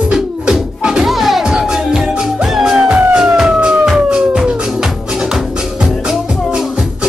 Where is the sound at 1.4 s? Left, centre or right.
Centre.